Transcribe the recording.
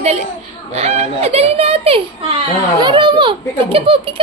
Dali. Ah, dali na ate. Laro mo. Peekaboo, peekaboo.